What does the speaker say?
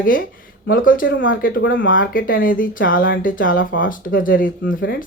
అలాగే ములకలచెరువు మార్కెట్ కూడా మార్కెట్ అనేది చాలా అంటే చాలా ఫాస్ట్గా జరుగుతుంది ఫ్రెండ్స్.